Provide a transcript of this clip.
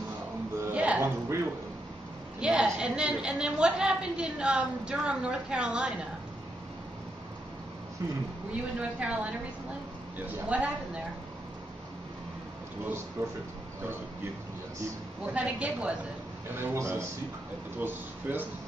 On the Wonder Wheel. Yeah, and then what happened in Durham, North Carolina? Were you in North Carolina recently? Yes. Yeah. What happened there? It was perfect. Perfect gig. Yes. What kind of gig was it? And I was sick. It was fest.